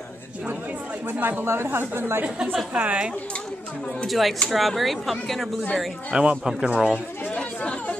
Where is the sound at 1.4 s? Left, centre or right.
Right.